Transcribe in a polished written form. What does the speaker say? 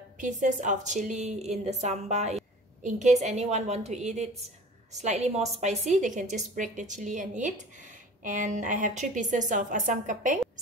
Pieces of chili in the sambal. In case anyone want to eat it slightly more spicy, they can just break the chili and eat. And I have 3 pieces of asam keping.